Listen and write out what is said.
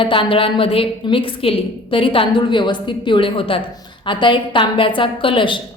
तांदळांमध्ये mix केली तरी तांदूळ व्यवस्थित पिवळे होतात. आता एक तांब्याचा कलश.